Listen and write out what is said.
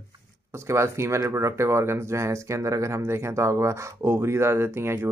उसके बाद female reproductive organs जो हैं, इसके अंदर अगर हम देखें तो आपके पास ओवरीज आ जाती हैं।